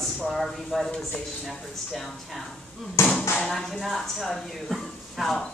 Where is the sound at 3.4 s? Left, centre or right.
Centre.